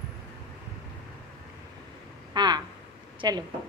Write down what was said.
हाँ चलो।